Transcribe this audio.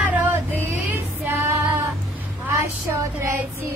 Народився, а що третій.